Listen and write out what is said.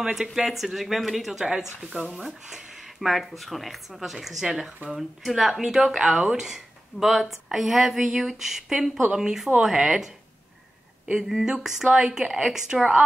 Met haar kletsen, dus ik ben benieuwd wat eruit is gekomen. Maar het was gewoon echt, het was echt gezellig gewoon. To let me dog out, but I have a huge pimple on my forehead. It looks like an extra.